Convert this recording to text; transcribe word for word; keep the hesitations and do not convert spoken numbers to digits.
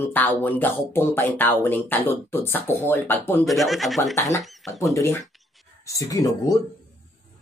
Tawon gahupong pa intawon ning taludtod sa kuhol. Pagpundo diha, uy, agwanta na. Pagpundo diha. Sige na, good.